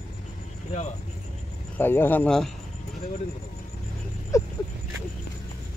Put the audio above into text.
খাইয়া খানা।